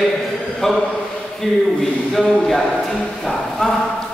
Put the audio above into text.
Ho, here we go. We got tika, ah.